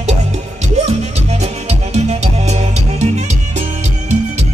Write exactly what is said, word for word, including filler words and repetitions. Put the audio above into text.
(no speech)